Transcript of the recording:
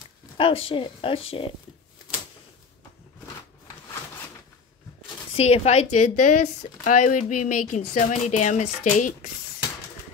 Oh shit, oh shit. See, if I did this, I would be making so many damn mistakes.